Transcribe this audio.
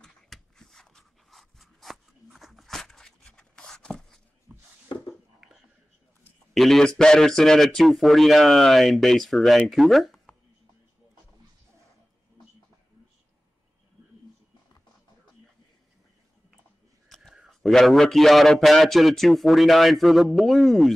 Elias Pettersson at a 249 base for Vancouver. We got a rookie auto patch at a 249 for the Blues,